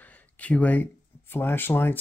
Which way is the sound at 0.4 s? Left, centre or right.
Left.